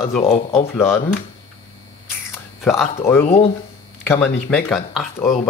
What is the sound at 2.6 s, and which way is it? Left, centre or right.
A man's voice, centre.